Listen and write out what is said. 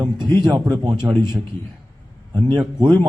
માધ્યમથી જ આપણે પહોંચાડી શકીએ, અન્ય કોઈ.